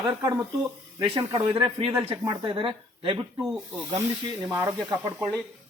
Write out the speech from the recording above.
Aadhaar card ಮತ್ತು ration card ಒಯ್ದರೆ ಫ್ರೀದಲ್ಲಿ check ಮಾಡ್ತಾ ಇದ್ದಾರೆ. ದಯವಿಟ್ಟು ಗಮನಿಸಿ, ನಿಮ್ಮ ಆರೋಗ್ಯ ಕಾಪಾಡ್ಕೊಳ್ಳಿ.